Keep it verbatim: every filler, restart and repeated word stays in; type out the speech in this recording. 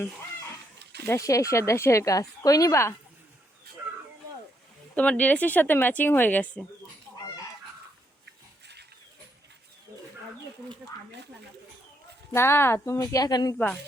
দেশে এসে দেশের কাজ কই নিবা? তোমার ড্রেসের সাথে ম্যাচিং হয়ে গেছে। না, তুমি কি একা নিবা?